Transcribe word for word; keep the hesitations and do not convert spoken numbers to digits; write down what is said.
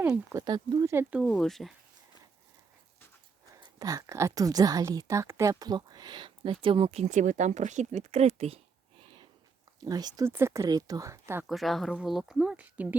Так дуже-дуже. Так, а тут взагалі так тепло на цьому кінці, бо там прохід відкритий. Ось тут закрито. Також агроволокно, тільки.